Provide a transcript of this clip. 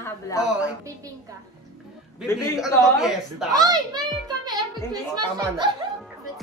Oh, Bibingka. Bibingka? Ano to, fiesta? Oy! Meron kami every Hindi. Christmas. Tama na.